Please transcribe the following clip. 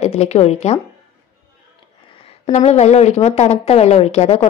ഇതിലേക്ക് ഒഴിക്കാം. നമ്മൾ വെള്ളം ഒഴിക്കുമ്പോൾ തണുത്ത വെള്ളം ഒഴിക്കാതെ.